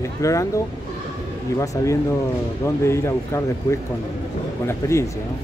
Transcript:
Explorando y vas sabiendo dónde ir a buscar después con la experiencia, ¿no?